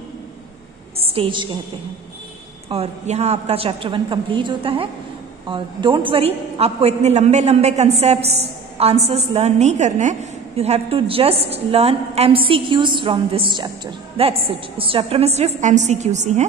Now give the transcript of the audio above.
Stage कहते हैं। और यहाँ आपका चैप्टर 1 कंप्लीट होता है। और don't worry, आपको इतने लंबे लंबे concepts, answers learn नहीं करने हैं। You have to just learn MCQs from this chapter, that's it. इस चैप्टर में सिर्फ MCQs ही हैं।